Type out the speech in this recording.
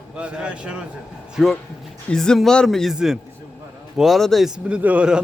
Sinan Şenhoca. Yok, izin var mı izin? İzin var abi. Bu arada ismini de öğren.